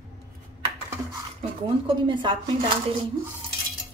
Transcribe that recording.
मैं गोंद को भी मैं साथ में ही डाल दे रही हूँ।